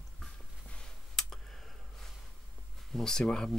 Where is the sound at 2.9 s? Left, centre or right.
Centre.